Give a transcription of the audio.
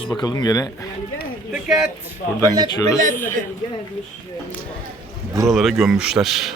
Bakalım gene. Buradan geçiyoruz. Buralara gömmüşler.